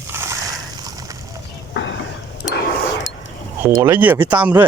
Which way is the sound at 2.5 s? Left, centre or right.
Left.